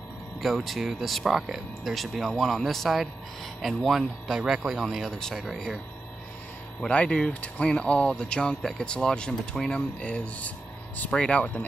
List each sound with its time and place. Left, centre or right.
0.4 s speech: centre
6.8 s speech: centre